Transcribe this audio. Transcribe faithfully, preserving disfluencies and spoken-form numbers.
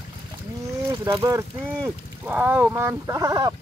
Ih, sudah bersih. Wow, mantap.